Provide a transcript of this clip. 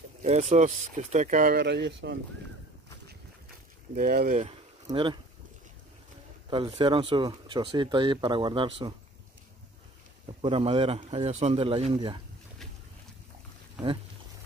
Esos que usted acaba de ver ahí son de allá de, mire, hicieron su chocita ahí para guardar su de pura madera. Ellos son de la India. ¿Eh?